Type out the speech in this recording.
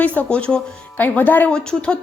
શકો છો, કંઈ વધારે ઓછું થતું.